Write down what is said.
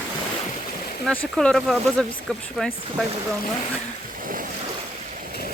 Nasze kolorowe obozowisko, proszę Państwa, tak wygląda.